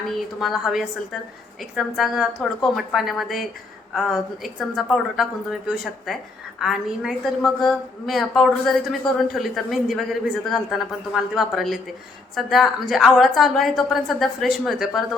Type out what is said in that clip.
आणि तुम्हाला हवी असेल तर एक चमचा थोडं कोमट पाण्यामध्ये एक चमचा पावडर टाकून तुम्ही पिऊ शकताय. आणि नाहीतर मग पावडर जरी तुम्ही करून ठेवली तर मेहंदी वगैरे भिजत घालताना पण तुम्हाला ती वापरायला येते. सध्या म्हणजे आवळा चालू आहे तोपर्यंत सध्या फ्रेश मिळते, परत.